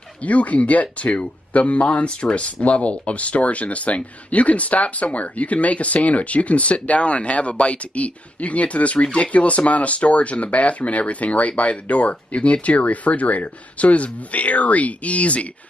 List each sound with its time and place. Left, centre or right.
0.2 s speech: left